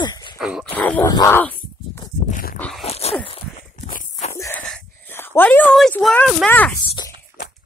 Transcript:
Why do you always wear a mask?